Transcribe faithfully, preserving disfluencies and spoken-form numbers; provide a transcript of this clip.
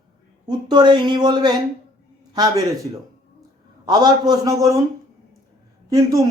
উত্তরে ইনি বলবেন, হ্যাঁ বেড়েছিল। আবার প্রশ্ন করুন, কিন্তু।